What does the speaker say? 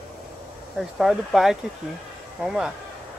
A história do parque aqui. Vamos lá.